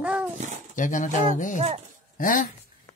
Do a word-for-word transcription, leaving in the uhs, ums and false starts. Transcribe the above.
क्या कहना चाहोगे? हैं?